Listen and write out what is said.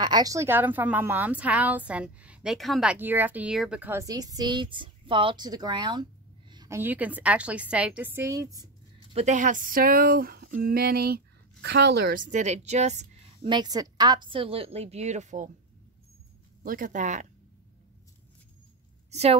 I actually got them from my mom's house, and they come back year after year because these seeds fall to the ground and you can actually save the seeds, but they have so many colors that it just makes it absolutely beautiful. Look at that. So